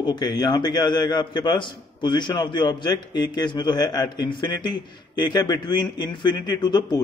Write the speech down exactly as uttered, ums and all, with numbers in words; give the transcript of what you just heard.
Okay, यहाँ पे क्या आ जाएगा आपके पास, position of the object एक केस में तो है एट इंफिनिटी, एक है between infinity to the pole.